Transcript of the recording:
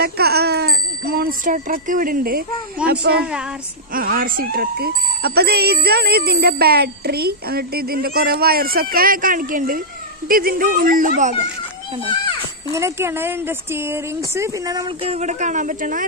Monster truck ഇവിടെ ഉണ്ട്. RC truck. അപ്പൊ ഇതാണ് ഇതിന്റെ ബാറ്ററി. എന്നിട്ട് ഇതിന്റെ കുറെ വയർസ് ഒക്കെ കാണിക്കുന്നുണ്ട്. എന്നിട്ട് ഇതിന്റെ ഉള്ളുഭാഗം കണ്ടോ, ഇങ്ങനെയൊക്കെയാണ് ഇതിന്റെ സ്റ്റിയറിങ്സ്. പിന്നെ നമുക്ക് ഇവിടെ കാണാൻ പറ്റണ.